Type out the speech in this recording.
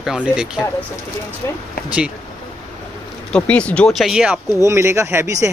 Only देखिए। 1200 की range में। जी, तो पीस जो चाहिए आपको वो मिलेगा, हैवी से।